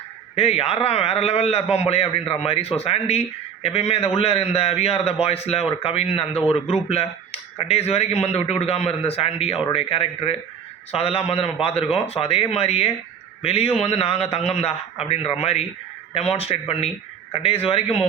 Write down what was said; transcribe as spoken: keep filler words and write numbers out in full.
டேய் யாரா வேறு லெவலில் இருப்பான் போலே அப்படின்ற மாதிரி. ஸோ சாண்டி எப்பயுமே அந்த உள்ளே இருந்த we are த பாய்ஸில் ஒரு கவின், அந்த ஒரு குரூப்பில் கடைசி வரைக்கும் வந்து விட்டு கொடுக்காம இருந்த சாண்டி அவருடைய கேரக்டரு. ஸோ அதெல்லாம் வந்து நம்ம பார்த்துருக்கோம். ஸோ அதே மாதிரியே வெளியும் வந்து நாங்கள் தங்கம்தா அப்படின்ற மாதிரி டெமான்ஸ்ட்ரேட் பண்ணி கடைசி வரைக்கும்.